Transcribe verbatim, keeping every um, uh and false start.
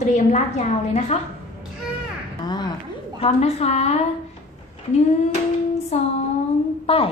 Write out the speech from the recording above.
ตรียมลากยาวเลยนะคะ ค่ะ อ่าพร้อมนะคะ หนึ่งสองไป